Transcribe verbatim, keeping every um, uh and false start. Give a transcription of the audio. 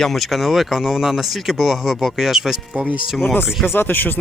Ямочка невелика, але вона настільки була глибока, я ж весь повністю Можна мокрий. Сказати, що.